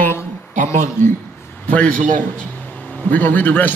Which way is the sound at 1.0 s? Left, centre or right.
Left.